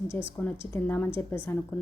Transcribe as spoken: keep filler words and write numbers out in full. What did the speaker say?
చేసుకొని వచ్చి తిందామని చెప్పేసి అనుకున్నాను.